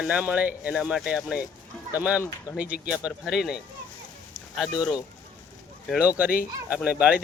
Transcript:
ના મળે એના માટે આપણે તમામ ઘણી જગ્યા પર ફરીને આ દોરો ભેળો કરી આપણે બાળી.